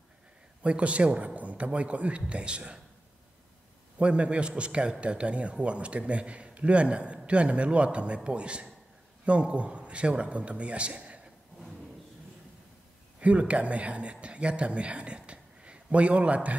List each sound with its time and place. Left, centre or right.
0.6 s a man's voice: right
4.0 s a man's voice: right
13.2 s a man's voice: right